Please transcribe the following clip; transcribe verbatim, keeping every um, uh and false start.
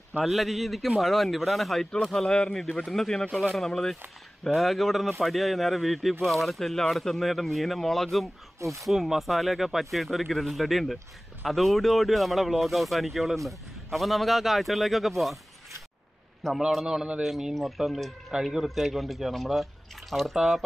നല്ല രീതിക്ക് മഴ വന്നു. ഇവിടെയാണ് ഹൈറ്റുള്ള സ്ഥലം കാരണം ഇടിവെട്ടിന്റെ സീനൊക്കെ ഉള്ള കാരണം നമ്മളത് വേഗം ഇവിടെ നിന്ന് പടിയായി നേരെ വീട്ടിൽ പോകും. അവിടെ ചെല്ലുക, അവിടെ ചെന്ന് കഴിഞ്ഞിട്ട് മീനെ മുളകും ഉപ്പും മസാലയൊക്കെ പറ്റിയിട്ട് ഒരു ഗ്രിൽഡടി ഉണ്ട്. അതോടുകൂടി നമ്മുടെ വ്ളോഗ് അവസാനിക്കുള്ളൂ ഇന്ന്. അപ്പം നമുക്ക് ആ കാഴ്ചകളിലേക്കൊക്കെ പോവാം. നമ്മളവിടെ നിന്ന് കൊണ്ടുവന്നത് മീൻ മൊത്തം എന്ത് കഴുകി വൃത്തിയായിക്കൊണ്ടിരിക്കുക. നമ്മുടെ അവിടുത്തെ ആ.